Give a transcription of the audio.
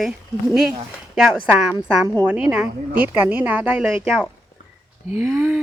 นี่เจ้า สามหัวนี่นะ ติดกั๋นนี่นะ ได้เลยเจ้า เนี่ย